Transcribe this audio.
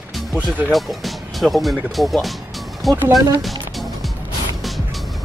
不是这条狗，是后面那个拖挂，拖出来了。